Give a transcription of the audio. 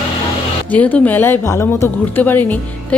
যেহেতু মেলায় ভালো মতো ঘুরতে পারিনি, তাই।